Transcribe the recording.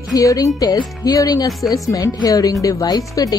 Hearing test, hearing assessment, hearing device fitting.